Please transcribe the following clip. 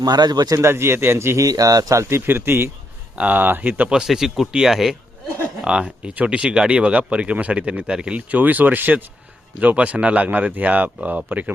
महाराज बचनदासजी आहेत, यांची ही चालती फिरती ही तपस्येची कुटी आहे. ही छोटीशी गाडी आहे बघा, परिक्रमेसाठी त्यांनी तयार केली. 24 वर्षच जवळपास यांना लागणार आहेत ह्या परिक्रमा.